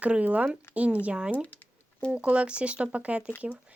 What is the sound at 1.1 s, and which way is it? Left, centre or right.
Speech, centre.